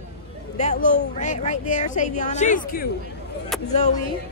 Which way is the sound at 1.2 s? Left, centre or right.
Left.